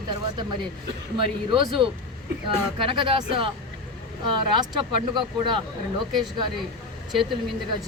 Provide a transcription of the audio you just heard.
తర్వాత మరి ఈరోజు కనకదాస రాష్ట్ర పండుగ కూడా మరి లోకేష్ గారి చేతుల మీదుగా.